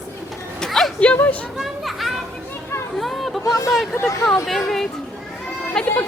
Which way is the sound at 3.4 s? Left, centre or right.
Left.